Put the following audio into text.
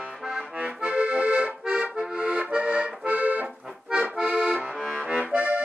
(no speech)